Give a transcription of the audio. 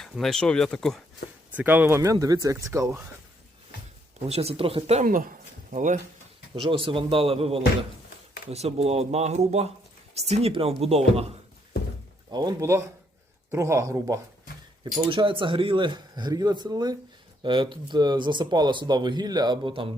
Знайшов я такий цікавий момент, дивіться, як цікаво. Получається, трохи темно, але вже ось вандали вивалили. Ось була одна груба, в стіні прям вбудована. А вон була друга груба. І виходить, гріли, тут засипали сюди вугілля або там.